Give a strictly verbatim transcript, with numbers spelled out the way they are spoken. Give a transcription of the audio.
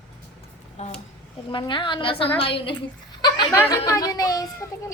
Oh. Tikman nga, ano Lasang masarap? mayonnaise. Bakit mayonnaise? Patikim.